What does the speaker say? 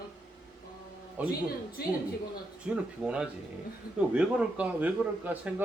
아니, 주인은 피곤하죠. 주인은 피곤하지. 왜 그럴까? 왜 그럴까 생각.